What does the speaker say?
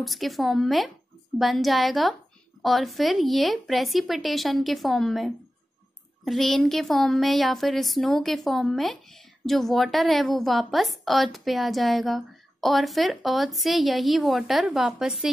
के फॉर्म में बन जाएगा और फिर ये प्रेसिपिटेशन के फॉर्म में, रेन के फॉर्म में या फिर स्नो के फॉर्म में जो वाटर है वो वापस अर्थ पे आ जाएगा और फिर अर्थ से यही वाटर वापस से।